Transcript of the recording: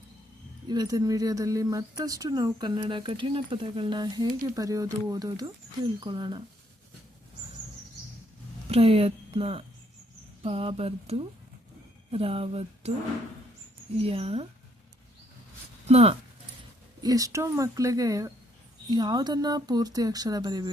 ಇವತ್ತಿನ ವಿಡಿಯೋದಲ್ಲಿ ಮತ್ತಷ್ಟು ನಾವು ಕನ್ನಡ ಕಠಿಣ ಪದಗಳನ್ನ ಹೇಗೆ ಬರೆಯೋದು, ಓದೋದು ತಿಳ್ಕೊಳ್ಳೋಣ. ಪ್ರಯತ್ನ, ಪಾ ಬರ್ದು ರಾವತ್ತು ಯ ನ. ಎಷ್ಟೋ ಮಕ್ಕಳಿಗೆ ಯಾವುದನ್ನು ಪೂರ್ತಿ ಅಕ್ಷರ ಬರೀಬೇಕು.